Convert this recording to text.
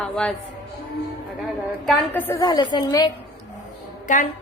आवाज. अगं, अगं, कान कसं झालं सन्मेक? कान.